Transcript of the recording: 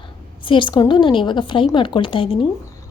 ಸೇರಿಸ್ಕೊಂಡು ನಾನು ಇವಾಗ ಫ್ರೈ ಮಾಡ್ಕೊಳ್ತಾ ಇದ್ದೀನಿ.